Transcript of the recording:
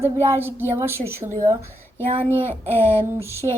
Birazcık yavaş açılıyor. Yani şey.